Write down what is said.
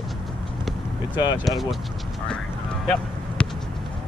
Good touch, attaboy. Yep.